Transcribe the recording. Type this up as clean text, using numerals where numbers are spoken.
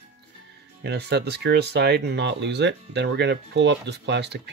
I'm going to set the screw aside and not lose it. Then we're going to pull up this plastic